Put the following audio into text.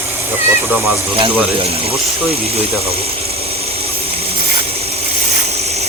কতটা মাছ ধরতে পারে অবশ্যই ভিডিও দেখাবো।